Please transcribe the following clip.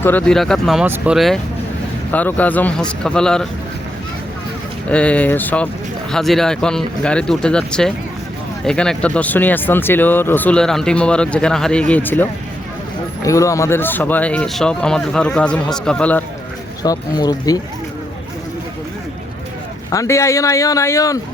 করে দুই রাকাত নামাজ পড়ে ফারুক আজম হজ কাফেলার সব হাজিরা এখন গাড়িতে উঠে যাচ্ছে। এখানে একটা দর্শনীয় স্থান ছিল, রসুলের আন্টি মোবারক যেখানে হারিয়ে গিয়েছিল। এগুলো আমাদের সবাই, সব আমাদের ফারুক আজম হজ কাফেলার সব মুরব্বী। আন্টি আইয়ন আইয়ন আইয়ন।